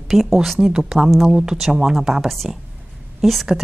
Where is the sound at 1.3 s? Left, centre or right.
Centre.